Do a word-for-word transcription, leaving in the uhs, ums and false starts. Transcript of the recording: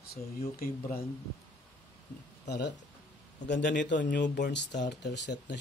So U K brand. Para maganda nito, newborn starter set na.